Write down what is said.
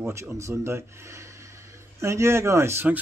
Watch it on Sunday. And yeah, guys, thanks.